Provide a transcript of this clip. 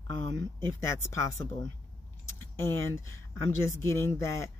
if that's possible. And I'm just getting that.